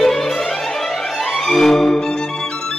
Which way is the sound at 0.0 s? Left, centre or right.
Centre.